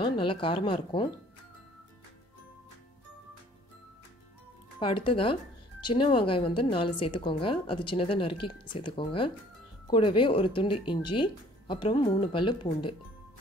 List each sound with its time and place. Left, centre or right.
0.0 s speech: left
4.7 s speech: left